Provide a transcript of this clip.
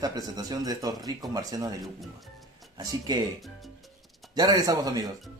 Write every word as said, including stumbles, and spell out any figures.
Esta presentación de estos ricos marcianos de lúcuma. Así que ya regresamos, amigos.